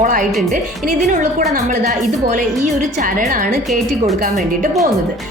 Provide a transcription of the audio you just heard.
ആയിട്ടുണ്ട്. ഇനി ഇതിനുള്ളിൽ കൂടെ നമ്മളിതാ ഇതുപോലെ ഈ ഒരു ചരടാണ് കയറ്റി കൊടുക്കാൻ വേണ്ടിയിട്ട് പോകുന്നത്.